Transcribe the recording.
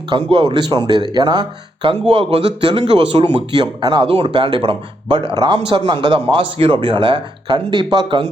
கங்குவாவை release பண்ண முடியாது. ஏன்னா கங்குவாவுக்கு வந்து தெலுங்கு வசூலும் முக்கியம். ஏன்னா அதுவும் ஒரு பேன் படம். பட் ராம் சரண் அங்கே தான் மாஸ் ஹீரோ அப்படின்னால கண்டிப்பாக.